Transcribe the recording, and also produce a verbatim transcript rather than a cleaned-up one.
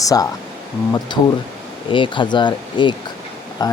मथुर एक हजार एक.